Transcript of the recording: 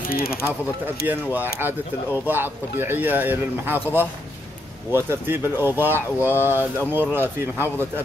في محافظة أبين وإعادة الأوضاع الطبيعية إلى المحافظة وترتيب الأوضاع والأمور في محافظة.